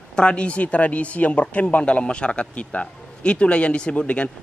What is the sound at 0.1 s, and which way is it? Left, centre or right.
Speech, centre.